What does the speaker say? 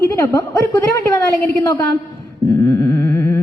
ഇതിനൊപ്പം ഒരു കുതിരവണ്ടി വന്നാൽ എങ്ങനെ നോക്കാം.